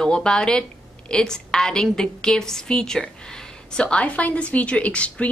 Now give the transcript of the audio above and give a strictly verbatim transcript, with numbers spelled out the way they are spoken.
About it, it's adding the GIFs feature. So I find this feature extremely